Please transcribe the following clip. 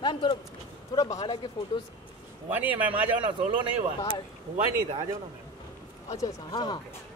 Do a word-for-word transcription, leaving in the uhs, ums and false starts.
Ma'am थोड़ा थोड़ा बाहर आके फोटोज। हुआ नहीं है मैम, आ जाओ ना, सोलो नहीं हुआ। बाहर। हुआ ही नहीं था, आ जाओ ना मैम। अच्छा अच्छा, हाँ हाँ।